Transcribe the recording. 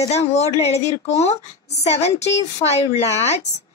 இதுதான் வேர்டில் எழுதியிருக்கோம். 75 lakhs.